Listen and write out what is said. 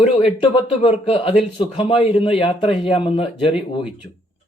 ഒരു 8-10 പേർക്ക് അതിൽ സുഖമായിരുന്ന് യാത്ര ചെയ്യാമെന്ന് ജെറി ഊഹിച്ചു.